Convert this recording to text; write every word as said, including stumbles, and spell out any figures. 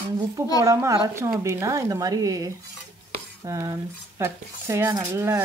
உப்பு போடாமல் அரைச்சோம் அப்படின்னா இந்த மாதிரி பச்சையாக நல்லா.